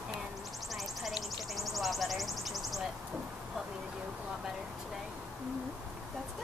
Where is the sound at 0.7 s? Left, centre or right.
Centre.